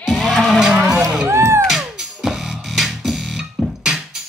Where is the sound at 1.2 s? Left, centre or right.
Right.